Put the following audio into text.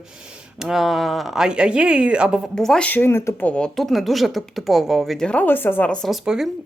А є і бува, що і не типово. От тут не дуже типово відігралося, зараз розповім.